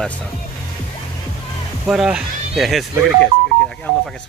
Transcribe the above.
That stuff. But yeah, look at the kids. Look at the kids. I don't know if I can.